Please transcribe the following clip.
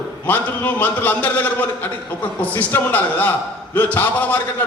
మంత్రులు అందరి దగ్గర పోని అంటే ఒక సిస్టమ్ ఉండాలి కదా. నువ్వు చేపల మార్కెట్.